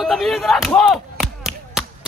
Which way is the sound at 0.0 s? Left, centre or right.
Centre.